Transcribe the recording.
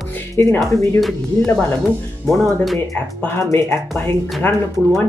ඉතින් අපි වීඩියෝ එකට ගිහිල්ලා බලමු මොනවද මේ ඇප් පහ, මේ ඇප් පහෙන් කරන්න පුළුවන්.